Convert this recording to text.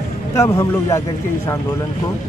तब हम लोग जाकर के इस आंदोलन को।